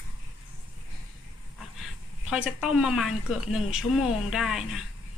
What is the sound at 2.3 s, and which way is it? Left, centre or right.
Speech, centre.